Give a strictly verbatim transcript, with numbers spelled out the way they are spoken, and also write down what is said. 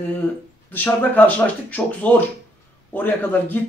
Dışarıda karşılaştık. Çok zor. Oraya kadar git.